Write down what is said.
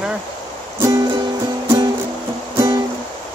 (no speech)